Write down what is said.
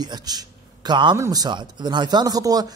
كعامل مساعد. إذا هاي ثاني خطوة.